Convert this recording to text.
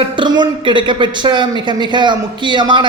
சற்று முன் கிடைக்கப்பெற்ற மிக மிக முக்கியமான